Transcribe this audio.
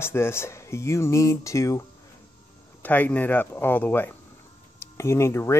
This, you need to tighten it up all the way. You need to